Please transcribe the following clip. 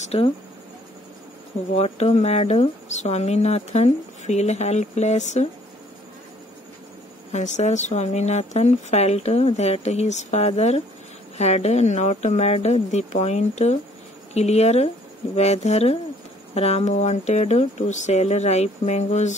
What made Swaminathan feel helpless? Answer: Swaminathan felt that his father had not made the point clear whether Ram wanted to sell ripe mangoes.